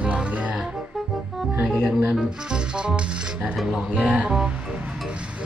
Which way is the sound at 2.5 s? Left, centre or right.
Right.